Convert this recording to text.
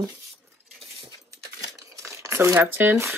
So we have 10.